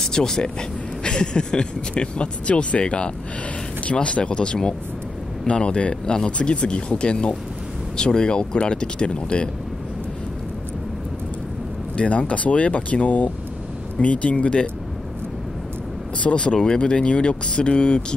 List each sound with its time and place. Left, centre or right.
0.0 s speech: centre
12.0 s speech: left
16.2 s speech: left